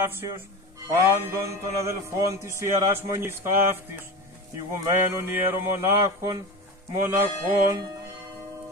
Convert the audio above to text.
Πάντων των αδελφών της Ιεράς Μονής ταύτης, ηγουμένων ιερομονάχων, μοναχών.